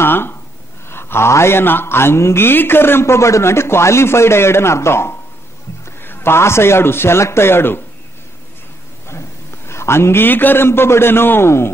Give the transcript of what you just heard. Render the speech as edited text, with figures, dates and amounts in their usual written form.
ఆయన అంగీకరింపబడును. అంటే క్వాలిఫైడ్ అయ్యాడని అర్థం. పాస్ అయ్యాడు, సెలెక్ట్ అయ్యాడు, అంగీకరింపబడెను.